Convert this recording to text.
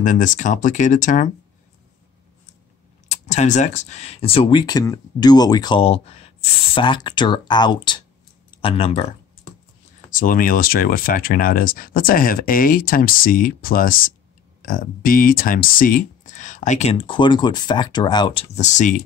And then this complicated term times x. And so we can do what we call factor out a number. So let me illustrate what factoring out is. Let's say I have a times c plus b times c. I can quote unquote factor out the c.